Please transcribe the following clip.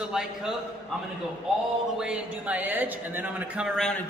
A light coat. I'm going to go all the way and do my edge, and then I'm going to come around and